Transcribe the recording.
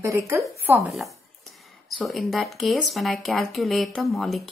Empirical formula. So in that case, when I calculate the